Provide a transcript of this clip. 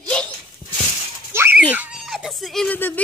Yeah, that's the end of the video.